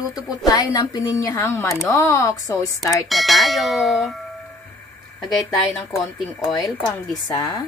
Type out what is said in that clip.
Luto po tayo ng pininyahang manok. So, start na tayo. Lagay tayo ng konting oil panggisa.